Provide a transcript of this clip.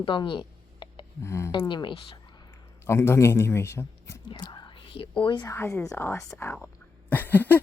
엉덩이 animation. 엉덩이 애니메이션? He always has his ass out.